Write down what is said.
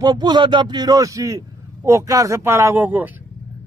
Από πού θα τα πληρώσει ο κάθε παραγωγός;